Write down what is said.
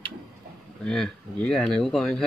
Nè, dĩa gà này của con ăn hết.